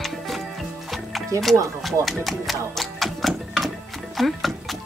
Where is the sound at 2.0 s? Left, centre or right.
Centre.